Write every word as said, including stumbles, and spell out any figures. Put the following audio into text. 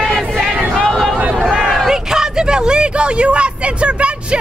Because of illegal U S intervention.